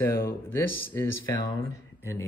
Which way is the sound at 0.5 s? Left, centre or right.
Centre.